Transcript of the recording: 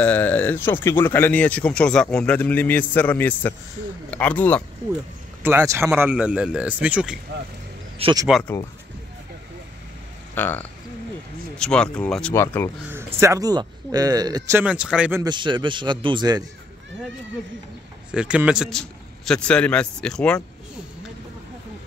شوف كيقول لك على نياتكم ترزقون، بنادم اللي ميسر راه ميسر. عبد الله خويا طلعات حمراء سميتو كي شو تبارك الله. تبارك الله تبارك الله. سي عبد الله، الثمن تقريبا باش غدوز هذه؟ سير كمل تتسالي مع الاخوان.